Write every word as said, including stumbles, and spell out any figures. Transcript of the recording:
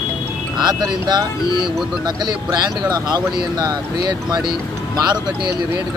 ಆದ್ದರಿಂದ ಈ ಒಂದು ನಕಲಿ ಬ್ರ್ಯಾಂಡ್ಗಳ ಹಾವಳಿಯನ್ನು ಕ್ರಿಯೇಟ್ ಮಾಡಿ ಮಾರುಕಟ್ಟೆಯಲ್ಲಿ ರೇಟ್.